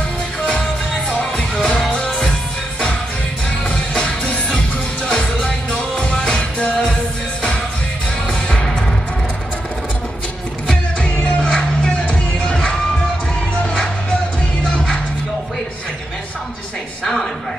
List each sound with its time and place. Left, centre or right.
3.6 s music: centre
8.3 s music: centre
10.7 s music: centre
17.0 s a sound: centre